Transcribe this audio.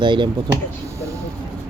আইলাম প্রথম।